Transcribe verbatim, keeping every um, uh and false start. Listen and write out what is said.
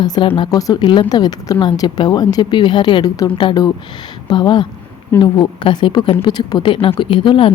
అసలు నా కోసం ఇల్లంతా వెతుకుతున్నా అని చెప్పావు అని చెప్పి విహారీ అడుగుతుంటాడు. బావా, నువ్వు కాసేపు కనిపించకపోతే నాకు ఏదోలా.